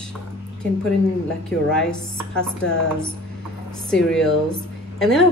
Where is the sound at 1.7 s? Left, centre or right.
Centre.